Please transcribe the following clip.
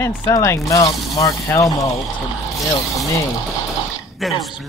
Didn't sound like Mark Helmo to me. Those.